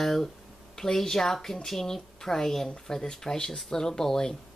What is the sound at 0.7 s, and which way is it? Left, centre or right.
Speech, centre.